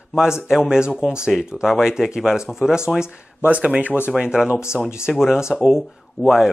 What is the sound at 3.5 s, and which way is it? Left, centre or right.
Speech, right.